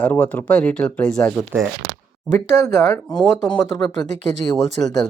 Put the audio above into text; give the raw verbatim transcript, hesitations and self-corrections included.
ಅರವತ್ತು ರೂಪಾಯಿ retail price ಆಗುತ್ತೆ. ಬಿಟ್ಟರ್ ಗಾರ್ಡ್ ಮೂವತ್ತೊಂಬತ್ತು ರೂಪಾಯಿ ಪ್ರತಿ ಕೆ ಜಿಗೆ ಹೋಲ್ಸೇಲ್ ದರ.